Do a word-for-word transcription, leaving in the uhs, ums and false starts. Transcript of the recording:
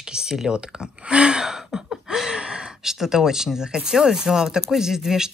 Селедка. Что-то очень захотелось. Взяла вот такой. Здесь две штуки.